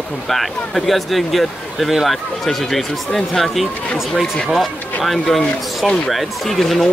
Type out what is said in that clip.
Welcome back. Hope you guys are doing good, living your life, chasing your dreams. We're still in Turkey. It's way too hot. I'm going so red. Tegan's an